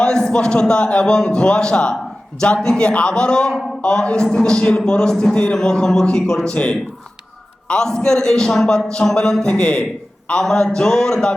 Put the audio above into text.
অস্পষ্টতা এবং ধোঁয়াশা জাতিকে আবারও অস্থিতিশীল পরিস্থিতির মুখোমুখি করছে। আজকের এই সংবাদ সম্মেলন থেকে আমরা জোর দাবি।